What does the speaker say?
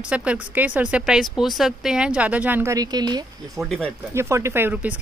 WhatsApp करके sir से price पूछ सकते हैं ज़्यादा जानकारी के लिए। ये 45 का है। ये 45 रुपीज़।